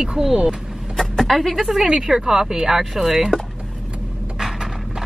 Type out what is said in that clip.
Cool. I think this is gonna be pure coffee, actually.